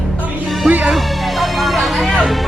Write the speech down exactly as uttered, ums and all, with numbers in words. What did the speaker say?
Uy, ano?